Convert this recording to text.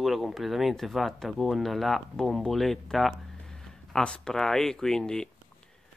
Completamente fatta con la bomboletta a spray, quindi.